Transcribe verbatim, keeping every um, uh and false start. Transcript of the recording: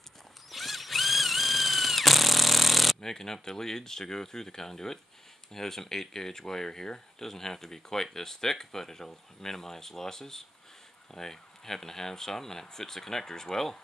Making up the leads to go through the conduit. I have some eight gauge wire here. It doesn't have to be quite this thick, but it'll minimize losses. I happen to have some, and it fits the connectors well.